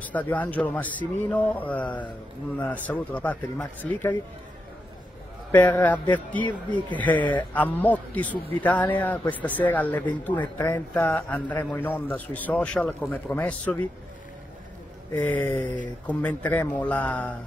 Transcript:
Stadio Angelo Massimino, un saluto da parte di Max Licari per avvertirvi che a Motti su Vitanea questa sera alle 21:30 andremo in onda sui social come promessovi e commenteremo la